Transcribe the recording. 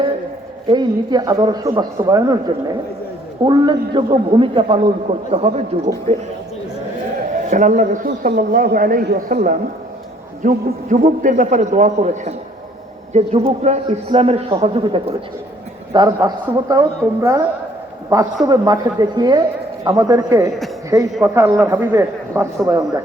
এই নীতি আদর্শ বাস্তবায়নের জন্য উল্লেখযোগ্য ভূমিকা পালন করতে হবে যুবকদের। কারণ আল্লাহ রসুল সাল্লাল্লাহু আলাইহি ওয়াসাল্লাম যুবকদের ব্যাপারে দোয়া করেছেন যে যুবকরা ইসলামের সহযোগিতা করেছে, তার বাস্তবতাও তোমরা বাস্তবে মাঠে দেখিয়ে আমাদেরকে সেই কথা আল্লাহর হাবিবের বাস্তবায়ন।